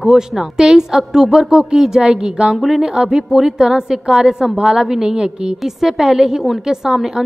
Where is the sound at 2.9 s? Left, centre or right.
Centre.